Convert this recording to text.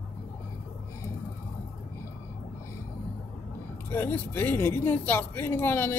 Girl, you speeding. You need to stop speeding going on.